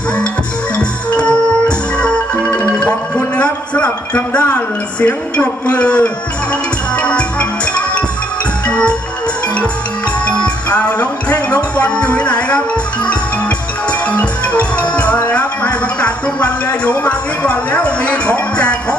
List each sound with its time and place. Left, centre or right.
0.8 s music: centre
3.3 s a sound: left
4.9 s speech: left
6.5 s music: left
10.2 s music: left
14.1 s music: left